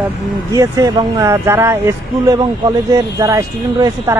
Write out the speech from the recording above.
গিয়েছে এবং যারা স্কুল এবং কলেজের যারা স্টুডেন্ট রয়েছে তারা।